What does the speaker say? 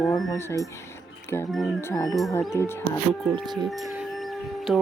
বরমশাই কেমন ঝাড়ু হাতে ঝাড়ু করছে। তো।